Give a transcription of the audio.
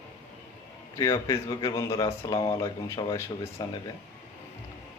প্রিয় ফেসবুকের বন্ধুরা, আসসালামু আলাইকুম। সবাই শুভেচ্ছা নেবে।